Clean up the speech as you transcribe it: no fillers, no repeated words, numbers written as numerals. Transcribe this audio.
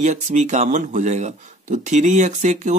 x भी common हो जाएगा। तो 3x एक।